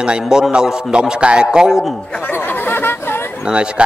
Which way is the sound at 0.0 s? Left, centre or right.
Centre.